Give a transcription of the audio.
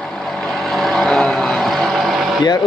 Biar.